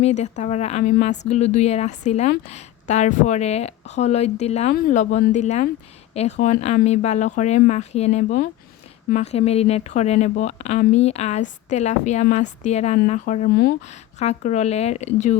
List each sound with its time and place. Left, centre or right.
0.0 s speech: left